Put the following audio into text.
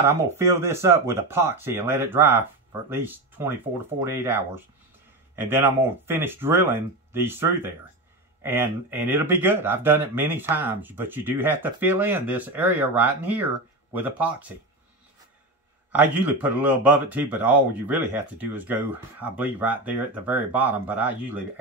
I'm going to fill this up with epoxy and let it dry for at least 24 to 48 hours. And then I'm going to finish drilling these through there. And it'll be good. I've done it many times, but you do have to fill in this area right in here with epoxy. I usually put a little above it too, but all you really have to do is go, I believe, right there at the very bottom, but I usually